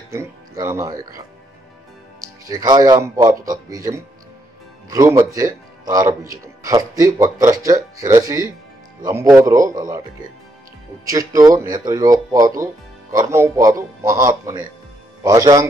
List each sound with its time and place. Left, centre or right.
0.1 s speech: centre
2.4 s speech: centre
4.8 s speech: centre
11.1 s speech: centre